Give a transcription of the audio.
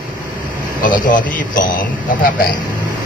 คสชที่ 22/58